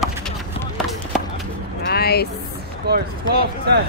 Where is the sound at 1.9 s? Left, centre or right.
Left.